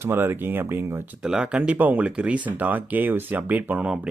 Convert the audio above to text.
கஸ்டமராக இருக்கீங்க அப்படிங்கிற பட்சத்தில் கண்டிப்பாக உங்களுக்கு ரீசெண்டாக கேஒய்சி அப்டேட் பண்ணணும்.